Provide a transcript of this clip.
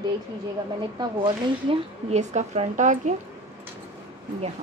देख लीजिएगा, मैंने इतना गौर नहीं किया। ये इसका फ्रंट आ गया यहाँ।